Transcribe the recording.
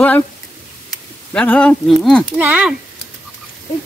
Nè.